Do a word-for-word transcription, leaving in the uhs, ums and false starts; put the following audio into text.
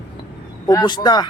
Ubos na.